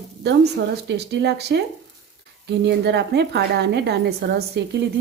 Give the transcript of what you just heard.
એકદમ સરસ ટેસ્ટી લાગશે. ઘીની અંદર આપણે ફાડા અને દાળને સરસ શેકી લીધી.